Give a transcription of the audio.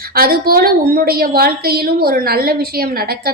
அதுபோல உன்னுடைய வாழ்க்கையிலும் ஒரு நல்ல விஷயம் நடக்க.